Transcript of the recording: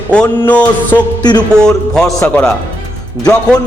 অন্য শক্তির উপর ভরসা করা। যখন